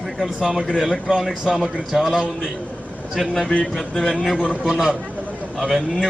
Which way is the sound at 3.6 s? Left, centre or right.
Centre.